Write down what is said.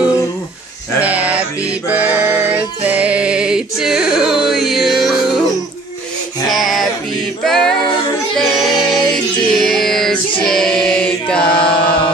Happy birthday to you. Happy birthday, dear Jacob.